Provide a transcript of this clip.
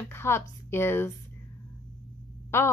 Cups is, oh,